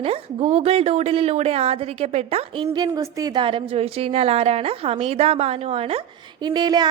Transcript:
Google ഡൂഡിലിലൂടെ ആദരിക്കപ്പെട്ട Indian ഗുസ്തി താരം ചോദിച്ചു കഴിഞ്ഞാൽ ആരാണ്? ഹമീദ ബാനു ആണ്. ഇന്ത്യയിലെ